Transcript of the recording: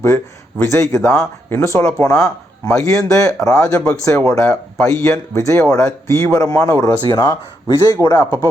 விஜய்க்கு தான். இன்னும் சொல்லப்போனால் மஹிந்த ராஜபக்சேவோட பையன் விஜயோட தீவிரமான ஒரு ரசிகனா விஜய் கூட அப்பப்போ.